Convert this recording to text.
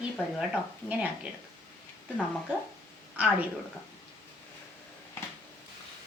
ഈ പരുവം കേട്ടോ, ഇങ്ങനെ ആക്കിയെടുക്കാം. ഇത് നമുക്ക് ആഡ് ചെയ്ത് കൊടുക്കാം.